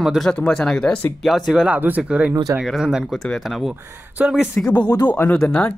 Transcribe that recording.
ಅದೃಷ್ಟ ತುಂಬ ಚೆನ್ನಾಗಿದೆ. ಯಾವ್ದು ಸಿಗೋಲ್ಲ ಅದು ಸಿಕ್ಕಿದ್ರೆ ಇನ್ನೂ ಚೆನ್ನಾಗಿರುತ್ತೆ ಅಂತ ಅನ್ಕೋತೀವಿ ಆಯ್ತಾ ನಾವು. ಸೊ ನಮಗೆ ಸಿಗಬಹುದು ಅನ್ನೋದನ್ನು.